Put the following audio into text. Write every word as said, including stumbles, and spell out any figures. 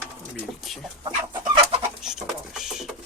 bir, iki, üç, dört, beş.